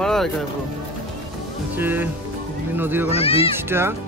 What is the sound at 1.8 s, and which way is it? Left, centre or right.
Speech, centre.